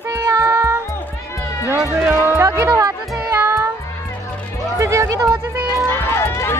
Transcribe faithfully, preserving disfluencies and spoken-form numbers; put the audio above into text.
안녕하세요. 안녕하세요. 여기도 와주세요. 수지 여기도 와주세요.